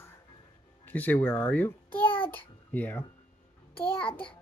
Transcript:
Can you say, where are you? Dad. Yeah. Dad.